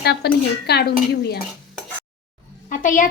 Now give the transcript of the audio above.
आपण हे काढून घेऊया. आता या.